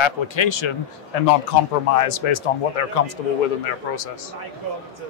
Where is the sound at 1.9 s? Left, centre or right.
Left.